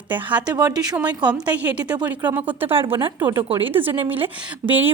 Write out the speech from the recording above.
হাতে বড্ড সময় কম, তাই হেঁটে তো পরিক্রমা করতে পারবো না, টোটো করেই দুজনে মিলে বেরিয়ে।